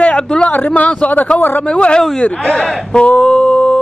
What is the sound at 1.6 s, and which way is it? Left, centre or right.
Speech, left.